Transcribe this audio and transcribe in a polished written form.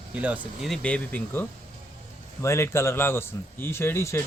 ఇలా వస్తుంది. ఇది baby pink, violet colour లాగా వస్తుంది. ఈ షేడ్